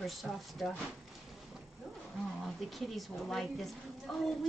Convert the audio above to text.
Soft stuff. Oh, the kitties will like this. Oh, we